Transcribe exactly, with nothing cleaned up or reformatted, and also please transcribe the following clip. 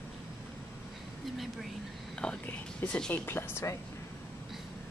In my brain. Okay, it's an A plus, right?